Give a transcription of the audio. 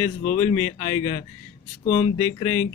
Vowel में आएगा। इसको हम देख रहे हैं।